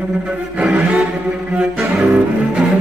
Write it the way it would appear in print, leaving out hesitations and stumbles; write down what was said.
(no speech)